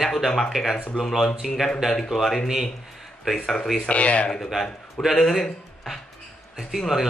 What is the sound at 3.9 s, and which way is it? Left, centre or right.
Speech, left.